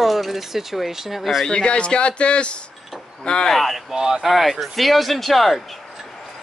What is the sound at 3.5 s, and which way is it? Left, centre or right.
Speech, centre.